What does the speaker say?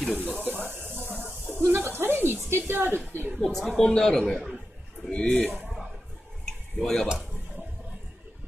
きるんだって。これなんかタレにつけてあるっていう。もう漬け込んであるね。ええ、これはやばい。